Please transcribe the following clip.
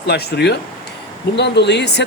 Laştırıyor. Bundan dolayı set